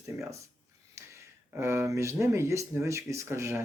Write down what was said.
М'яз. Між ними є невеличке скольження.